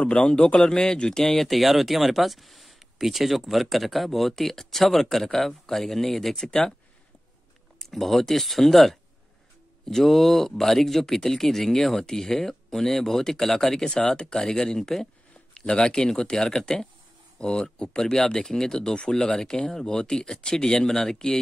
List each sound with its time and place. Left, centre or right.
0.0 s speech: centre
1.2 s speech: centre
7.8 s speech: centre
15.6 s speech: centre